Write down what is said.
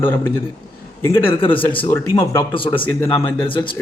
வர முடிஞ்சது. எங்கிட்ட இருக்கிற ரிசல்ட்ஸ் ஒரு டீம் ஆஃப் டாக்டர்ஸோட சேர்ந்து நாம் இந்த ரிசல்ட்ஸ்.